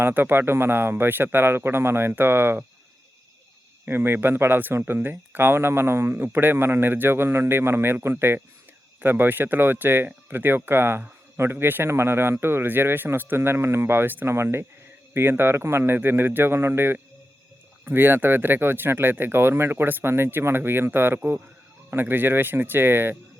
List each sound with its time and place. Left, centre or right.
0.0 s speech: right
3.8 s speech: right